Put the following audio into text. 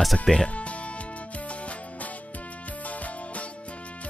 सकते हैं।